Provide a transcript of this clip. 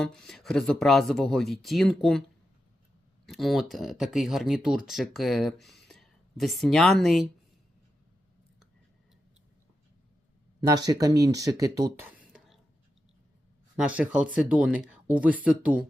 Хризопразового відтінку. От такий гарнітурчик весняний. Наші камінчики тут, наші халцедони у висоту.